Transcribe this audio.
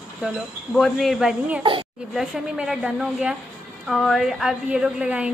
चलो बहुत मेहरबानी है। ये ब्लशर भी मेरा डन हो गया और अब ये लोग लगाएंगे।